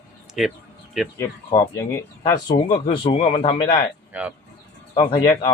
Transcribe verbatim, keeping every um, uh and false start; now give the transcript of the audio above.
เก็บเก็บ เก็บขอบอย่างนี้ ถ้าสูงก็คือสูงอะมันทำไม่ได้ ครับ ต้องขยักเอา